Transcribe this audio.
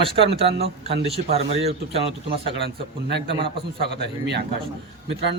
नमस्कार मित्रांनो, खानदेशी फार्मर या यूट्यूब चॅनलवर तुम्हा सगळ्यांचं पुन्हा एकदा मनापासून स्वागत आहे. मी आकाश. मित्रांनो.